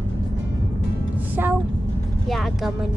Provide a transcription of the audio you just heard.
So, yeah, I got my